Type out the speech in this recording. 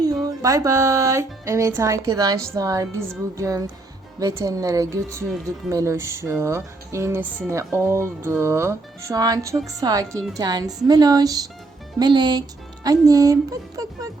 Bay bay. Evet arkadaşlar, biz bugün veterinere götürdük Meloş'u. İğnesini oldu. Şu an çok sakin kendisi. Meloş, Melek, annem bak bak bak.